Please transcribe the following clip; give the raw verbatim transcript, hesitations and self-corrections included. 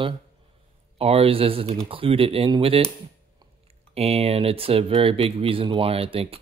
Ours isn't included in with it, and it's a very big reason why I think.